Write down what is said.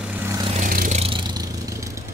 (no speech)